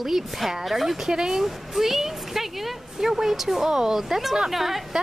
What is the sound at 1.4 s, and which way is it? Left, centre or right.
Speech, centre.